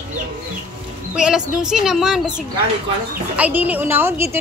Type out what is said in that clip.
Uy, alas 12 naman basig. Ay dili unahon gito.